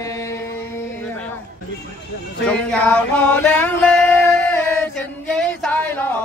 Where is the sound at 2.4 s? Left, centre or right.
Centre.